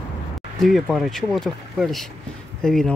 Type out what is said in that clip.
Две пары чоботов попались. Видно.